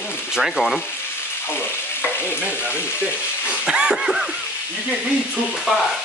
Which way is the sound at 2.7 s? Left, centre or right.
Left.